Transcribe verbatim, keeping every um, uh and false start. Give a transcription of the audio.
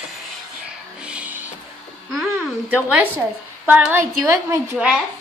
Mmm, delicious. By the way, do you like my dress?